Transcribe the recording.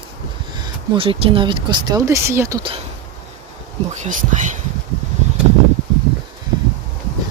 Може, який навіть костел десь є тут. Бог його знає.